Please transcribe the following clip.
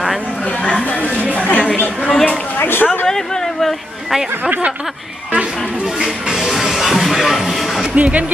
Iya. Oh, boleh, boleh, boleh. Ayo foto. Nih kan.